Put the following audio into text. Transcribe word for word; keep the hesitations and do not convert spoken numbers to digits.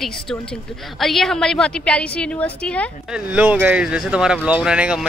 Please don't think. और ये हमारी बहुत ही प्यारी सी यूनिवर्सिटी है। हेलो गाइस, वैसे तुम्हारा व्लॉग बनाने का मन।